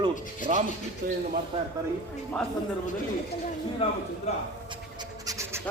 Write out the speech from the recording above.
ರಾಮ ಕೀರ್ತನೆಯನ್ನು ಮಾಡ್ತಾ ಇರ್ತಾರೆ. ಆ ಸಂದರ್ಭದಲ್ಲಿ ಶ್ರೀರಾಮಚಂದ್ರ.